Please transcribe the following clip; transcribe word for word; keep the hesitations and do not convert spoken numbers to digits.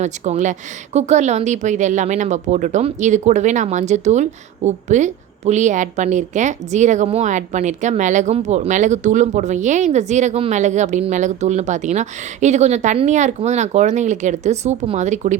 வச்சுக்கோங்களேன். குக்கரில் வந்து இப்போ இது எல்லாமே நம்ம போட்டுட்டோம். இது கூடவே நான் மஞ்சத்தூள், உப்பு, புளி ஆட் பண்ணியிருக்கேன். ஜீரகமும் ஆட் பண்ணியிருக்கேன். மிளகும் போ மிளகு தூளும் போடுவேன். ஏன் இந்த ஜீரகம் மிளகு அப்படின்னு மிளகு தூள்னு பார்த்தீங்கன்னா, இது கொஞ்சம் தண்ணியாக இருக்கும்போது நான் குழந்தைங்களுக்கு எடுத்து சூப்பு மாதிரி குடி.